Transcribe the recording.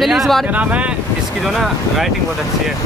चलिए इस बार क्या नाम है इसकी जो ना राइटिंग बहुत अच्छी है।